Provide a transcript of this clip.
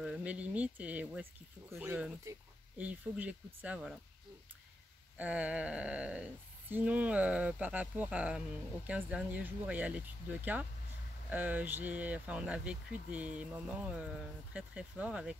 Mes limites et où est-ce qu'il faut que je... Écouter, quoi. Et il faut que j'écoute ça, voilà. Sinon, par rapport aux 15 derniers jours et à l'étude de cas, on a vécu des moments très très forts avec